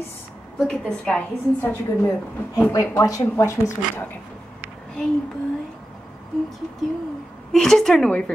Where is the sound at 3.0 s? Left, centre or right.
Left.